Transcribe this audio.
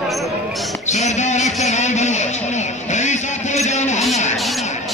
Sardar Akhtar Khan Baloch, Raees Apur Jan Mohammad.